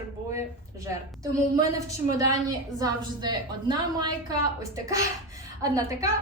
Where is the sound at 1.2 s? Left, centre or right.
Centre.